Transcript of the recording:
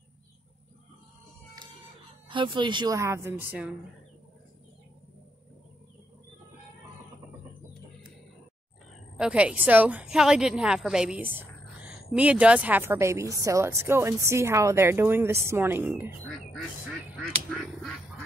Hopefully she will have them soon. Okay, so Callie didn't have her babies. Mia does have her babies, so let's go and see how they're doing this morning.